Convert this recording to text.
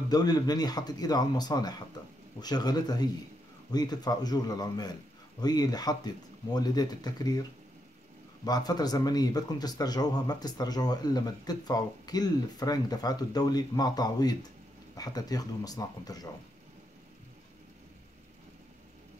الدولة اللبنانية حطت ايدها على المصانع حتى وشغلتها هي، وهي تدفع أجور للعمال، وهي اللي حطت مولدات التكرير. بعد فترة زمنية بدكم تسترجعوها، ما بتسترجعوها إلا ما تدفعوا كل فرنك دفعته الدولة مع تعويض لحتى تاخذوا مصنعكم ترجعوا.